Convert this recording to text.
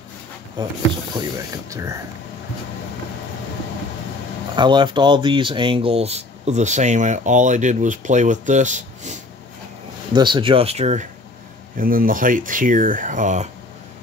Oh, let's put you back up there. I left all these angles the same. All I did was play with this adjuster, and then the height here.